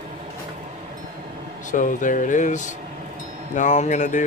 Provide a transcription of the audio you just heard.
So there it is. Now all I'm gonna do